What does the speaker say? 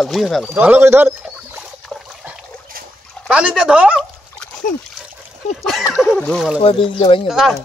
ধুয়ে ফেল, ভালো করে ধর, পানিতে ধো। ওই বিজলি ভেঙে।